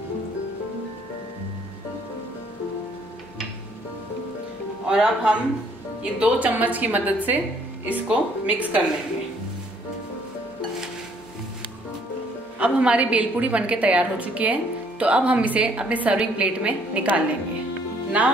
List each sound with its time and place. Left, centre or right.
4.8 s a woman's voice: centre
12.5 s a woman's voice: centre